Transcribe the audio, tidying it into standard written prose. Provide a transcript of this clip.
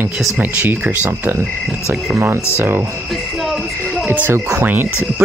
And kiss my cheek or something. It's like Vermont's so, it's so quaint.